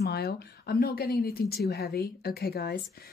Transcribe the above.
Smile. I'm not getting anything too heavy, okay, guys.